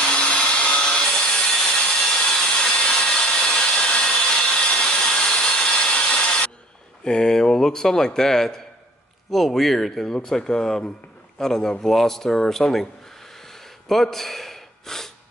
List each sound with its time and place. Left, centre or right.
0.0 s wood: left
2.1 s sawing: centre
7.1 s a man's voice: centre
13.5 s gasp: centre